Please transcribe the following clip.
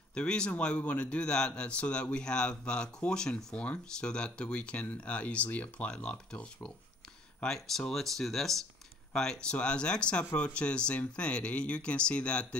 The reason why we want to do that is so that we have quotient form so that we can easily apply L'Hopital's rule. All right, so let's do this. All right, so as x approaches infinity, you can see that the